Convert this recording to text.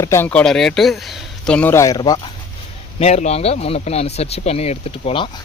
டேங்கோட rate 90,000 ரூபா. நேரில் வாங்க, முன்ன பின்ன அனுசரித்து பண்ணி எடுத்துகிட்டு போகலாம்.